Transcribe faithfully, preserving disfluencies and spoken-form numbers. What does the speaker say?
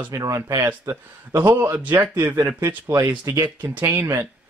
Me to run past. The, the whole objective in a pitch play is to get containment.